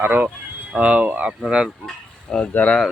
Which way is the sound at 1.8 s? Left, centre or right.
Centre.